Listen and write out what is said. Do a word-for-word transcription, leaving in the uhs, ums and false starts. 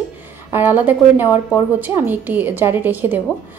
আর আলাদা করে নেওয়ার পর হচ্ছে আমি একটি জারে রেখে দেব।